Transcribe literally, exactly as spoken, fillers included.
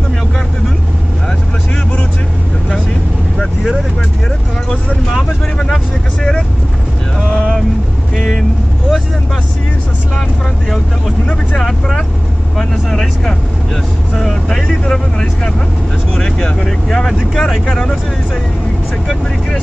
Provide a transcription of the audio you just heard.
Om jou kar te doen. Ja, is 'n plesier, broertjie. Is 'n plesier. Ek waardeer dit, ek waardeer dit. Ons is in die Malmesbury vandag, soos ek gesê het. Ja. Ehm en ons is in Basier se Slaan Front Toyota. Ons moet nou 'n bietjie hard praat, want dit is 'n reiskar. Yes. Dis 'n daily driven reiskar, né? Dis korrek, ja. Korrek. Ja, want die kar, hy kan nou nog sy sy sy kind by die crèche.